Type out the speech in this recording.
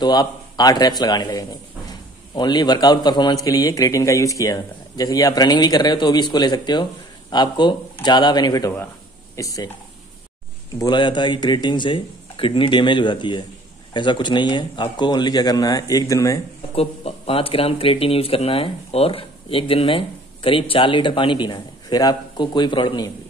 तो आप 8 रेप्स लगाने लगेंगे। Only workout performance के लिए क्रिएटिन का यूज किया जाता है। जैसे कि आप रनिंग भी कर रहे हो तो भी इसको ले सकते हो, आपको ज़्यादा बेनिफिट होगा इससे। बोला जाता है कि क्रिएटिन से किडनी डैमेज हो जाती है, ऐसा कुछ नहीं है। आपको ओनली क्या करना है, एक दिन में आपको 5 ग्राम क्रिएटिन यूज करना है और एक दिन में करीब 4 लीटर पानी पीना है, फिर आपको कोई प्रॉब्लम नहीं होगी।